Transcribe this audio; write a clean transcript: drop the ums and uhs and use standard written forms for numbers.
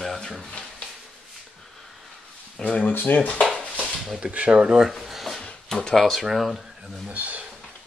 Bathroom. Everything looks new. I like the shower door and the tile surround, and then this.